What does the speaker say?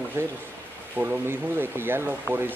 Mujeres, por lo mismo de que ya por el